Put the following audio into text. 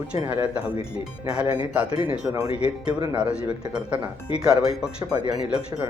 उच्च न्यायालयात धाव घेतली. न्यायालयाने तातडीने सुनावणी घेत तीव्र नाराजी व्यक्त करताना ही कारवाई पक्षपाती आणि लक्ष.